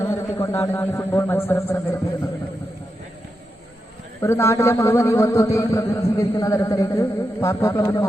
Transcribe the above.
നിലനിർത്തിക്കൊണ്ടാണ് ഈ ഫുട്ബോൾ മത്സരം സംഘടിപ്പിക്കുന്നത്. ഒരു നാട്ടിലെ മുഴുവൻ യുവത്വത്തെയും പ്രതിനിധീകരിക്കുന്ന തരത്തിലേക്ക് പാർക്കോ ക്ലബിന്.